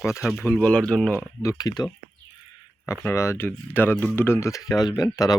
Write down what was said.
কথা ভুল বলার জন্য দুঃখিত। আপনারা যারা দূর দূরান্ত থেকে আসবেন তারা।